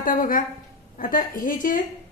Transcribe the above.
आता बघा, आता हे जे